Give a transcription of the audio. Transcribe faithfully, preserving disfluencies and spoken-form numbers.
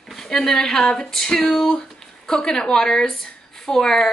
And then I have two coconut waters for